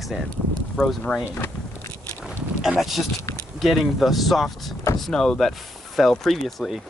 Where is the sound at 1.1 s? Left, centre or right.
Left.